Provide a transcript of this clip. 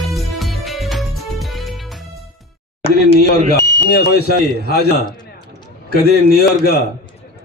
కదిరి నియోజకవర్గ సమావేశానికి హాజరు కదిరి నియోజకవర్గ.